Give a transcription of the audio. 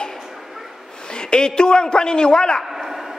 Ito ang paniniwala.